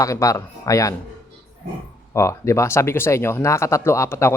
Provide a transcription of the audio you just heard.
Akin par. Ayan. Oh, 'di ba? Sabi ko sa inyo, nakakatatlo apat ako.